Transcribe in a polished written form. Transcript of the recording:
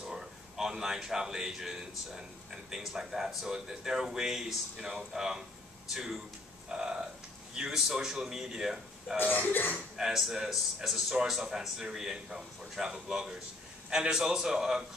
Or online travel agents and things like that. So there are ways, to use social media as a source of ancillary income for travel bloggers. And there's also a